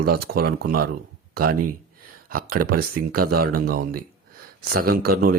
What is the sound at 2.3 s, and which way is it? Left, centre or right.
Speech, right.